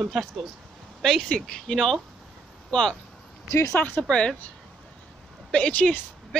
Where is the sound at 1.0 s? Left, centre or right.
Centre.